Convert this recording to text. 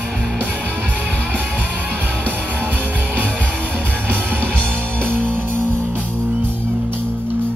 (no speech)